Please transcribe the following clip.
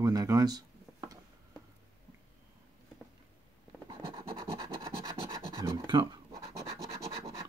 Go in there, guys. We have a cup.